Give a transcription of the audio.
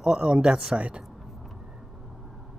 On that side.